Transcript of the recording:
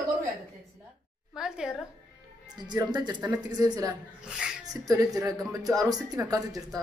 Goruu yaadatte silaa. Maal ta'e irra? Jijjiiramtee jirta natti giseen silaa. Sitti tolee jira, gammachuu aruusitti fakkaatu jirta.